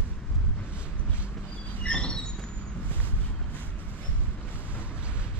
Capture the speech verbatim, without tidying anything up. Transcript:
(no speech)